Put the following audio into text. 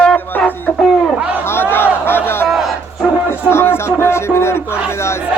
দেখতে পাচ্ছি হাজার হাজার ইসলামী ছাত্র শিবিরের কর্মীরা।